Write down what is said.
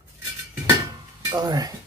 Alright.